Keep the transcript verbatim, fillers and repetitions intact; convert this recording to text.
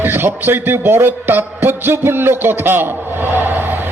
সবচাইতে বড় তাৎপর্যপূর্ণ কথা।